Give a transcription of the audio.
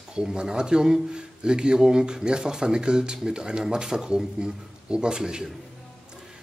Chrom-Vanadium-Legierung, mehrfach vernickelt mit einer matt verchromten Oberfläche.